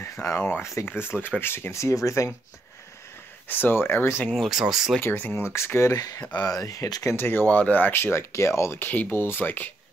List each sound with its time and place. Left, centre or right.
0.0 s a sound: left
0.6 s speech: left
0.8 s speech: left
3.4 s speech: left
4.5 s speech: centre
5.0 s speech: left
5.4 s speech: left
5.9 s speech: left
6.4 s speech: left
7.2 s speech: left
7.4 s speech: left
8.7 s speech: left